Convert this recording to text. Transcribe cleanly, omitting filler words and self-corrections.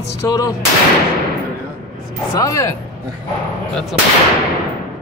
Total? 7. That's a.